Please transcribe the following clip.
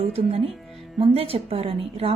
జరుగుతుందని ముందే చెప్పారని.